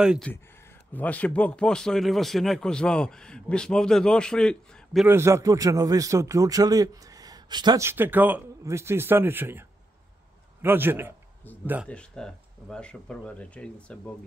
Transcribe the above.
Raditi. Vas je Bog poslao ili vas je neko zvao? Mi smo ovde došli, bilo je zaključeno, vi ste otključali. Šta ćete kao, vi ste iz Staničenja, rođeni. Znate šta, vaša prva rečenica, Bog.